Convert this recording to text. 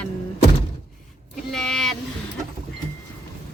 ฟินแลนด์